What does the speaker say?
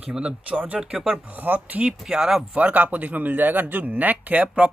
मतलब जॉर्जेट के ऊपर बहुत ही प्यारा वर्क आपको देखने को मिल जाएगा। जो नेक है प्रॉपर।